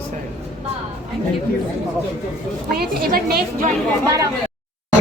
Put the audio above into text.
হয়ে গেছে, এবার নেক্সট জয়েন, দাঁড়াও।